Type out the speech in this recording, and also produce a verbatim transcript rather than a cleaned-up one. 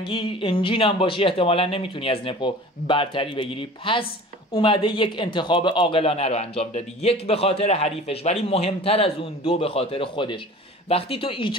Engine هم‌باشی احتمالا نمی‌تونی از نپو برتری بگیری. پس اومده یک انتخاب عاقلانه رو انجام دادی، یک به خاطر حریفش، ولی مهم‌تر از اون دو به خاطر خودش. وقتی تو ای.